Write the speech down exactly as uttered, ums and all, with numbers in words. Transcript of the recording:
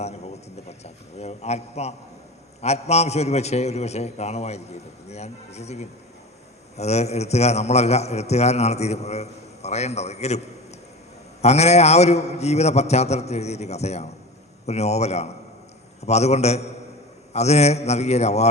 അനുഭവത്തിന്റെ പശ്ചാത്തലം, ഒരു ആത്മാ ആത്മാംശം ഒരു പക്ഷേ ഒരു പക്ഷേ കാണുമായിരിക്കില്ല എന്ന് ഞാൻ വിശ്വസിക്കുന്നു. അത് എഴുത്തുകാർ നമ്മളല്ല, എഴുത്തുകാരനാണ് തീരു പറയേണ്ടതെങ്കിലും അങ്ങനെ ആ ഒരു ജീവിത പശ്ചാത്തലത്തിൽ എഴുതിയൊരു കഥയാണ്, ഒരു നോവലാണ്. അപ്പോൾ അതുകൊണ്ട് അതിന് നൽകിയൊരു അവാർഡ്.